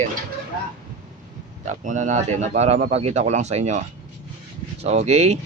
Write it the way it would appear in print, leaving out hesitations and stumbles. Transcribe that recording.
Tap muna natin, no, para mapakita ko lang sa inyo. So okay.